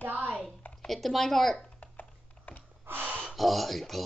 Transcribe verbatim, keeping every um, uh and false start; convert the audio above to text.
Died. Hit the minecart. I